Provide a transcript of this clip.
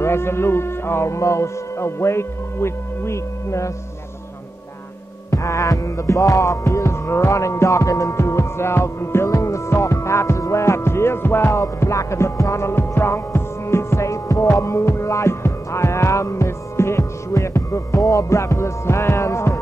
Resolute, almost awake with weakness. Never comes back. And the bark is running, darkening into itself and filling the soft patches where tears well to blacken the tunnel of trunks. And save for moonlight, I am this pitch with before breathless hands.